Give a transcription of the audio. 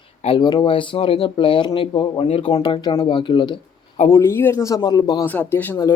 അൽവറോ വയസ് എന്ന് പറയുന്ന പ്ലെയറിന് ഇപ്പോൾ 1 ഇയർ കോൺട്രാക്റ്റാണ് ബാക്കിയുള്ളത്. അപ്പോൾ ഈ വരുന്ന സമ്മറിൽ ബാഴ്സ അത്യാവശ്യം നല്ല